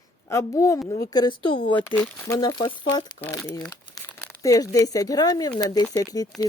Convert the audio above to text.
Або використовувати монофосфат калію. Теж 10 грамів на 10 літрів.